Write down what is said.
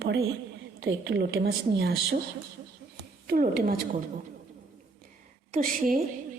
পরে তো একটু লোটে মাছ নিয়ে আসো, একটু লোটে মাছ করব। তো সে।